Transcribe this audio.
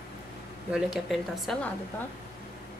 E olha que a pele tá selada, tá?